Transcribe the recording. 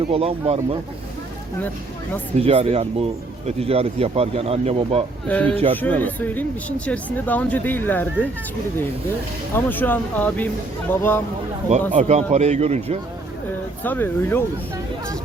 Olan var mı? Nasıl? Ticari yani bu ticareti yaparken anne baba işin içerisinde mi? Şöyle söyleyeyim, işin içerisinde daha önce değillerdi. Hiçbiri değildi. Ama şu an abim, babam, ondan sonra Akan parayı görünce Tabii öyle olur.